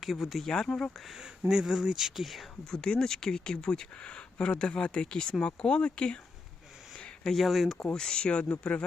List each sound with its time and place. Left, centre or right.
0.0 s speech: centre
0.9 s speech: centre
1.2 s speech: centre
2.6 s speech: centre
7.3 s speech: centre
7.9 s speech: centre